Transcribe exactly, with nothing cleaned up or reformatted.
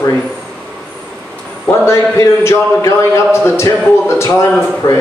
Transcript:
Three. One day Peter and John were going up to the temple at the time of prayer.